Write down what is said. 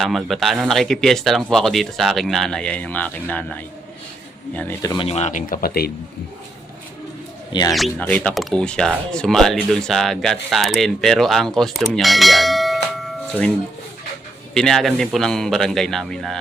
Samal Bataan. Nakikipiesta lang po ako dito sa aking nanay. Yan yung aking nanay. Yan, ito naman yung aking kapatid. Yan, nakita ko po siya. Sumali doon sa Got Talent. Pero ang costume niya, yan. So, pinayagan din po ng barangay namin na.